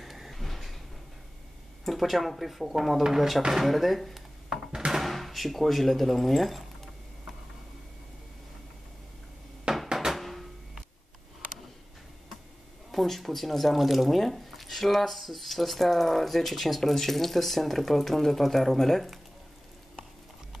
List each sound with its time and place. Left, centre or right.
0.0 s a sound: centre
1.9 s speech: centre
4.7 s thunk: centre
5.0 s speech: centre
9.7 s dishes: right
10.1 s a sound: centre
12.9 s speech: centre